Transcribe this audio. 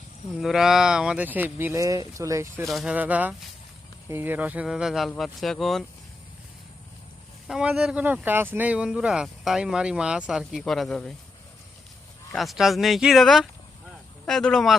বন্ধুরা, আমাদের সেই বিলে চলে এসেছে রসা দাদা। এই যে রসা দাদা জাল পাচ্ছে এখন। আমাদের কোনো কাজ নেই বন্ধুরা, তাই মারি মাছ, আর কি করা যাবে, কাজ টাজ নেই কি দাদা? এই দুটো মাছ।